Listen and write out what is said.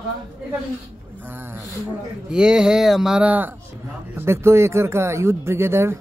ये है हमारा देखतो एकड़ का यूथ ब्रिगेडर।